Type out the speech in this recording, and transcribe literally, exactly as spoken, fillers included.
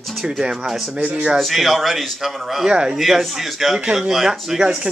Too damn high. So maybe you guys can. See, already he's coming around. He Yeah, you guys. Has, he has got me You can hook, line, and unite. You guys can.